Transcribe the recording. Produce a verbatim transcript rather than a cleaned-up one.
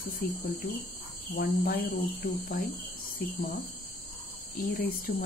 Is equal to one by root two pi sigma e raise to.